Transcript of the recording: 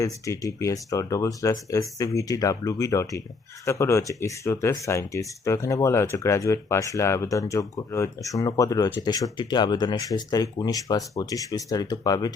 https://scvtwb.in। তারপর রয়েছে ইসরোতে সায়েন্টিস্ট। তো এখানে বলা হয়েছে গ্র্যাজুয়েট পাশ হলে আবেদনযোগ্য। শূন্যপদ রয়েছে 63টি। আবেদনের শেষ তারিখ 19/5/25। বিস্তারিত পাবে।